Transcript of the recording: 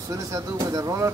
As soon as I do with the roller.